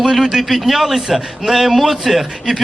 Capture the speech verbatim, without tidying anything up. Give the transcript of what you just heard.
Коли люди піднялися на емоціях і.